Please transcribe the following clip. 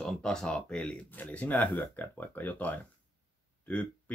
On tasapeli. Eli sinä hyökkäät vaikka jotain tyyppiä.